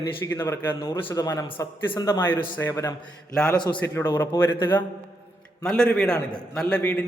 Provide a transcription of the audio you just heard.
അന്വേഷിക്കുന്നവർക്ക് 100% സത്യസന്ധമായൊരു സേവനം ലാൽ അസോസിയേറ്റിലൂടെ ഉറപ്പുവരുത്തുക. നല്ലൊരു വീടാണിത്. നല്ല വീടിന്റെ.